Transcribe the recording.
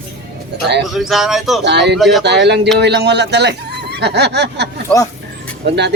Tayo. Tatlo rin sana ito. Tayo, Joe, tayo lang, Joey lang wala talaga. Oh. Huwag natin.